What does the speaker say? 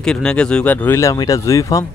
কি ধুনীয়াকৈ জুইকুৰা ধৰিলে, আমি এতিয়া জুই ফুৱাম।